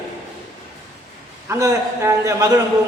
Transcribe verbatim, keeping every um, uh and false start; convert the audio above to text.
அங்கே இந்த மகிழம்பூ.